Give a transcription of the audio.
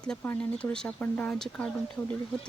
पाण्याने थोडीशी आपण डाळ जी काढून ठेवलेली होती.